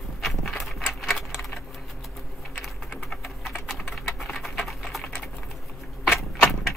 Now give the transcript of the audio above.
(no speech)